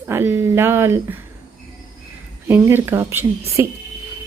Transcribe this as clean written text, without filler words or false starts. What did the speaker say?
அல்லால். எங்கே இருக்கு ஆப்ஷன் சி?